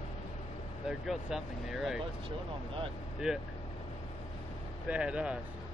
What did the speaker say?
They've got something there, eh? They're both chewing on it, eh? Yeah. Badass.